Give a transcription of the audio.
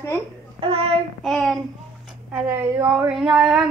Hello. And as you already know, I'm